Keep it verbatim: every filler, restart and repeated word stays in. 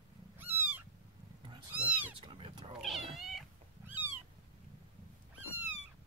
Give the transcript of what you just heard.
Alright, so that shit's gonna be a throwaway.